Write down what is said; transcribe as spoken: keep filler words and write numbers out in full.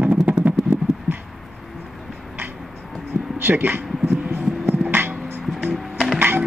Check it.